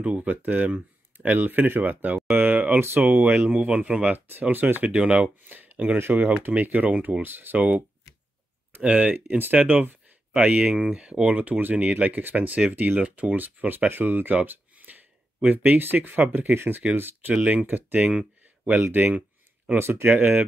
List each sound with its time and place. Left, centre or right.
0.0 s speech: right
0.4 s speech: right
4.3 s speech: right
5.4 s a sound: right
5.9 s speech: right
8.8 s speech: right
11.2 s speech: right
12.7 s speech: right
17.4 s speech: right